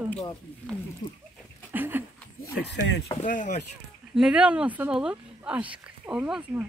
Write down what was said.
80 yaşında aşk. Neden olmasın olur? Aşk olmaz mı?